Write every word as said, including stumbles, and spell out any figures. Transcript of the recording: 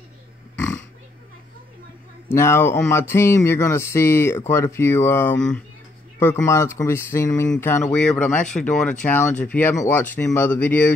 Now, on my team, you're going to see quite a few um, Pokemon that's going to be seeming kind of weird, but I'm actually doing a challenge. If you haven't watched any of my other videos,